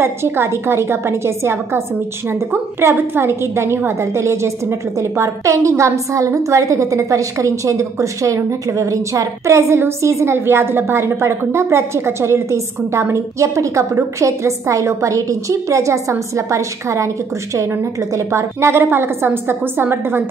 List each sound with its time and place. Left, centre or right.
0.0 s a woman's voice: right
18.1 s a woman's voice: right